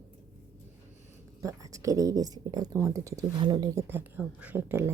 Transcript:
তো আজকের এই রেসিপিটা তোমাদের যদি ভালো লেগে থাকে, অবশ্যই একটা লাইক।